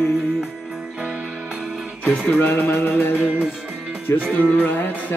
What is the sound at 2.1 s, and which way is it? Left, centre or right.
Music, left.